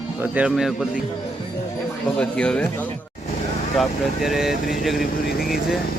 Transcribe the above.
તો અત્યારે અમે પતિ પગથિયે હવે. તો આપણે અત્યારે ત્રીજી ડિગ્રી પૂરી થઈ ગઈ છે.